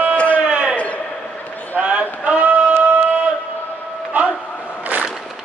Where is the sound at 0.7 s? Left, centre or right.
Left.